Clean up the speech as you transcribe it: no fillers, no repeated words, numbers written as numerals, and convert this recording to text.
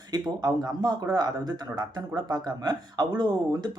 இப்போ அவங்க அம்மா கூட, அதாவது தன்னோட அத்தன்னு கூட பார்க்காம அவ்ளோ வந்து.